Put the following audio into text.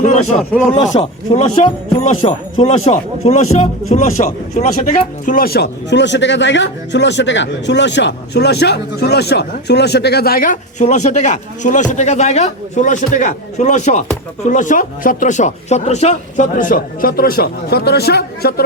1600, 1600, 1600, 1600, 1600, 1600, 1600, 1600 টাকা, 1600, 1600 টাকা জায়গা, 1600 টাকা, 1600, 1600, 1600, 1600 টাকা জায়গা, 1600 টাকা, 1600 টাকা জায়গা, 1600 টাকা, 1600, 1600, 1700, 1700, 1700, 1700, 1700, 17।